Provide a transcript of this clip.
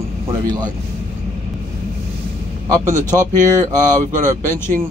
Whatever you like. Up in the top here, we've got our benching.